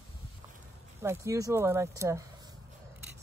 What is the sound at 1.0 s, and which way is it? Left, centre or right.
Speech, centre.